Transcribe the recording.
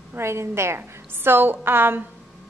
Right in there. So.